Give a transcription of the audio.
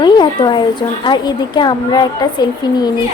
এত আয়োজন। আর এদিকে আমরা একটা সেলফি নিয়ে নিচ্ছি।